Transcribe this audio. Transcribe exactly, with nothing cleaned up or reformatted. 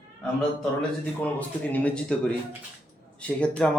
আমরা তরলে যদি কোনো বস্তুকে নিমজ্জিত করি, সেক্ষেত্রে।